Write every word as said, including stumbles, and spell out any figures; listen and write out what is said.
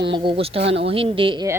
Magugustuhan o hindi, eh,